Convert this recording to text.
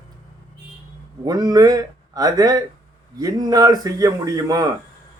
ஒன்று, அதை என்னால் செய்ய முடியுமா?